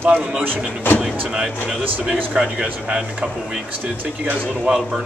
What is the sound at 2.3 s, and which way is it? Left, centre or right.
Speech, right.